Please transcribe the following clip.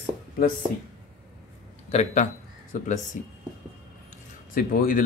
Plus c, கரெக்டாக? So plus C. So இப்போது இதில்.